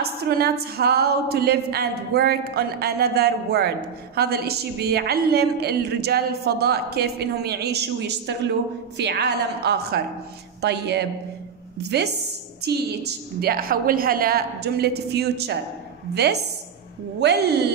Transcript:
Astronauts how to live and work on another world. هذا الإشي بيعلم الرجال الفضاء كيف إنهم يعيشوا ويشتغلوا في عالم آخر. طيب، this teach بدي أحولها لجملة future. This will.